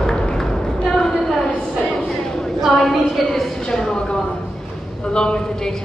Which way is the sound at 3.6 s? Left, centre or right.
Centre.